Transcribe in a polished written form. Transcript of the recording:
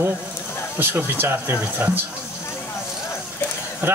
उसको विचार त्यो भित्र छ।